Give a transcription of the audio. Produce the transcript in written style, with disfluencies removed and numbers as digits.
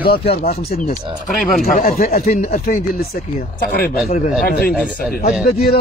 دار فيها 4 5 الناس تقريبا. 2000 ديال الساكنة. تقريبا 2000 ديال الساكنة. هاد البديره.